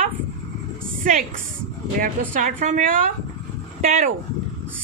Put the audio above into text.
6. We have to start from here. Taro.